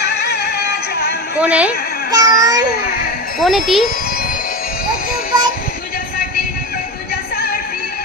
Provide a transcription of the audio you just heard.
कोण आहे? कोण आहे ती?